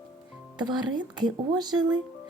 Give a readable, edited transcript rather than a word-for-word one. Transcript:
Тваринки ожили.